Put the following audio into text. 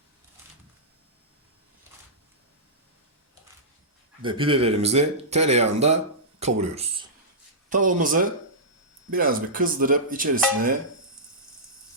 Ve pidelerimizi tereyağında kavuruyoruz. Tavamızı biraz bir kızdırıp içerisine